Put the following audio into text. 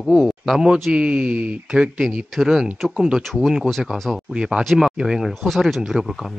나머지 계획된 이틀은 조금 더 좋은 곳에 가서 우리의 마지막 여행을 호사를 좀 누려볼까 합니다.